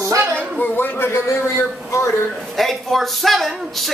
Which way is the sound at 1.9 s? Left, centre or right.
Left.